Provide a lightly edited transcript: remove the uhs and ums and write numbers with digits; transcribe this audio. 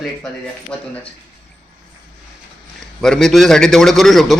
प्लेटमध्ये द्या वतूनच. बरं, मी तुझ्यासाठी तेवढं करू शकतो.